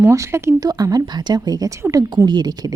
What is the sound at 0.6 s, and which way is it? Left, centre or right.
A woman's voice, right.